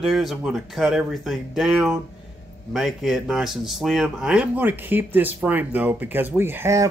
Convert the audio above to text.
Do is I'm going to cut everything down, make it nice and slim. I am going to keep this frame though, because we have